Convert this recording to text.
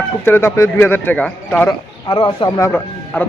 খুব চাইলে তো আপনাদের 2000 টাকা। তো আরও আছে, আমরা আরও।